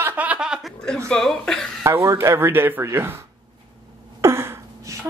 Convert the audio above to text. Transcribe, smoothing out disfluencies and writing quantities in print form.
Boat. I work every day for you.